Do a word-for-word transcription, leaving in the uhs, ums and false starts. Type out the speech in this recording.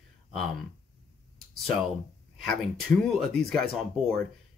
Um, so having two of these guys on board.